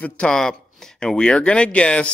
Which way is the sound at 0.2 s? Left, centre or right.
Centre.